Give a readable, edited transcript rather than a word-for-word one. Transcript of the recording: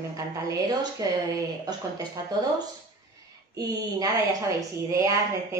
Me encanta leeros, que os contesto a todos. Y nada, ya sabéis, ideas, recetas.